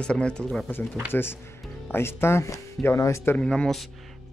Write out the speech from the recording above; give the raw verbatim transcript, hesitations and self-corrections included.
Hacerme estas grapas. Entonces ahí está, ya una vez terminamos.